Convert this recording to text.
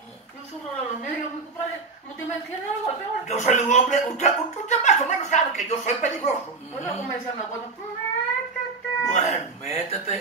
Yo sufro de los nervios, mi compadre. ¿No te me entiende el golpe ahora? Yo soy un hombre, usted más o menos sabe que yo soy peligroso. Bueno, como decía mi abuelo, métete. Bueno. Métete.